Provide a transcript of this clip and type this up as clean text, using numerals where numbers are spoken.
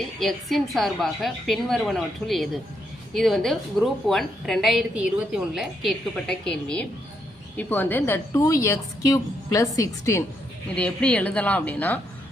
எக்ஸின் சார்பாக பின்வருவனவற்றுள் எது? இது வந்து குரூப் 1 2021இல் கேட்கப்பட்ட கேள்வி. இப்போ வந்து இந்த 2x cube plus 16 இது எப்படி எழுதலாம் அப்படின்னா,